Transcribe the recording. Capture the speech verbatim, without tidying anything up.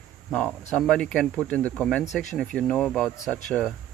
Now, somebody can put in the comment section if you know about such a.